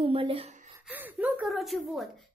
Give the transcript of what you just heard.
Думали. Ну, короче, вот.